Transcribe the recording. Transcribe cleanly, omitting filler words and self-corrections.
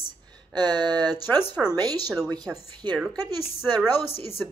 Transformation we have here. Look at this rose is